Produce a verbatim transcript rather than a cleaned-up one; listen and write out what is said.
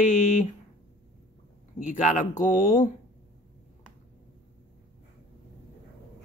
You got a goal.